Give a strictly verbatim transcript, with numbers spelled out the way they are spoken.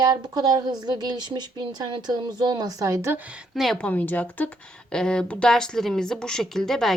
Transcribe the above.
Eğer bu kadar hızlı gelişmiş bir internet ağımız olmasaydı ne yapamayacaktık? Ee, bu derslerimizi bu şekilde belki